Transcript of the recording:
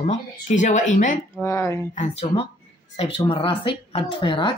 كي جاوا ايمان؟ واعرين. هانتوما صايبتهم من راسي هاد الضفيرات.